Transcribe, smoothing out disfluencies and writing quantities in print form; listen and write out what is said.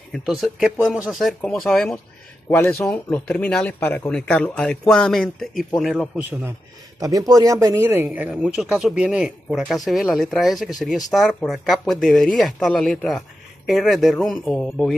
Entonces, ¿qué podemos hacer? ¿Cómo sabemos cuáles son los terminales para conectarlo adecuadamente y ponerlo a funcionar? También podrían venir, en muchos casos viene, por acá se ve la letra S que sería Start, por acá pues debería estar la letra R de Run o bobina.